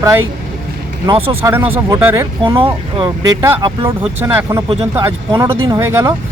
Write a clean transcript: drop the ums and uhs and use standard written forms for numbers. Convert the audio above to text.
প্রায় 900 950 ভোটারের কোনো ডেটা আপলোড হচ্ছে না এখনও পর্যন্ত। আজ 15 দিন হয়ে গেল।